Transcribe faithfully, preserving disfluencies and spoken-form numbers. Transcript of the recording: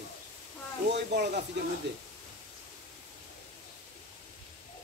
ওই বড় গাছের মধ্যে।